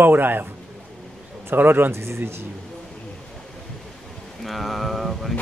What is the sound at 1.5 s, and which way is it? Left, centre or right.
Speech, right.